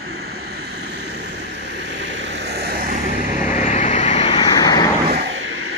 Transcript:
(no speech)